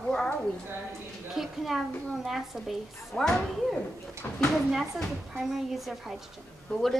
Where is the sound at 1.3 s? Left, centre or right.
Centre.